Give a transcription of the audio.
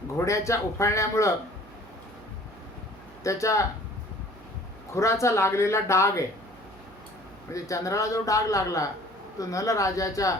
घोड्याच्या उफाळण्यामुळं त्याच्या खुराचा लागलेला डाग आहे. म्हणजे चंद्राला जो डाग लागला तो नलराजाच्या.